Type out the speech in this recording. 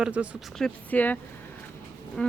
Bardzo subskrypcję.